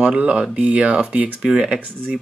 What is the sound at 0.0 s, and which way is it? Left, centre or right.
Speech, right.